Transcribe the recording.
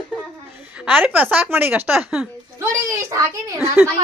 ಆರಿಪ, ಸಾಕು ಮಾಡಿ ಈಗ ಅಷ್ಟ. ನೋಡಿ, ಇಷ್ಟು ಹಾಕೀನಿ.